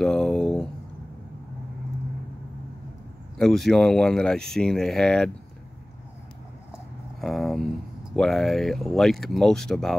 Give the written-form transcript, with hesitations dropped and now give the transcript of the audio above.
So it was the only one that I seen they had. What I like most about